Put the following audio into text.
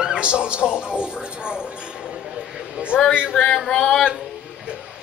This song's called Overthrown. Where are you, Ramrod?